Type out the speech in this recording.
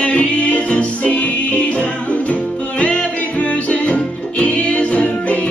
There is a season for every person is a reason.